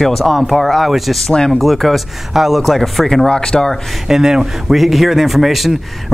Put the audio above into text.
Was on par. I was just slamming glucose. I looked like a freaking rock star. And then we hear the information.